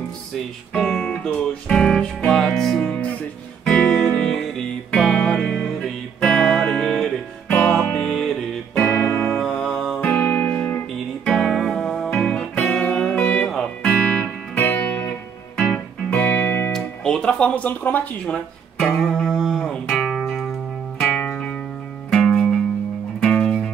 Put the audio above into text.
6, 1, 2, 3, 4, 5, 6. Piriri, pariri, pariri, papiri, pam, piri, pam, pam. Outra forma usando o cromatismo, né? Pam.